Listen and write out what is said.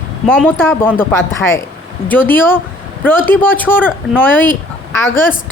মমতা বন্দ্যোপাধ্যায়। যদিও প্রতি বছর 9ই আগস্ট।